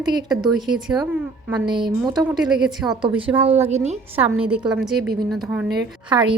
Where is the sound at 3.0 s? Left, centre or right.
Right.